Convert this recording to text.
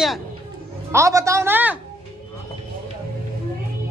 है। आप बताओ ना।